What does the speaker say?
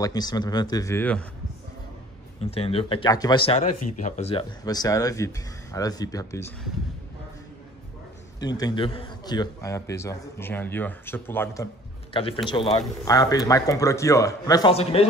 Lá aqui em cima também a TV, ó. Entendeu? Aqui vai ser a área VIP, rapaziada. Vai ser a área VIP. Área VIP, rapaz. Entendeu? Aqui, ó. Aí, rapaz, ó. Jean ali, ó. Deixa pro lago, tá? Casa de frente ao lago. Aí, rapaz, Mike comprou aqui, ó. Como é que fala isso aqui mesmo?